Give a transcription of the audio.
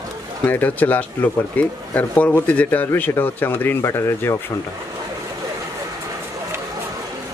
এটা হচ্ছে last loop আর কি। আর পরবর্তী যেটা আসবে সেটা হচ্ছে আমাদের ইনভার্টারের যে অপশনটা।